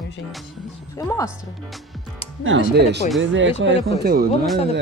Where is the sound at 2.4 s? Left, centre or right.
Right.